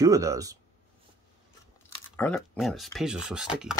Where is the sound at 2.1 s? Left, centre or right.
Centre.